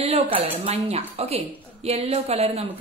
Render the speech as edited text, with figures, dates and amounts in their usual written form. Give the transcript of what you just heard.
Yellow colour, മഞ്ഞ. Okay, yellow colour നമുക്ക്.